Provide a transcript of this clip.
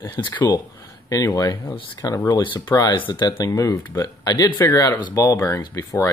It's cool. Anyway, I was kind of really surprised that that thing moved, but I did figure out it was ball bearings before I